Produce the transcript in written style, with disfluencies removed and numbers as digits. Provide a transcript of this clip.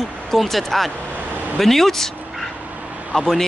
Komt het aan. Benieuwd? Abonneer.